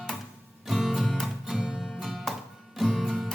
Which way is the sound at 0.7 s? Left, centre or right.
Centre.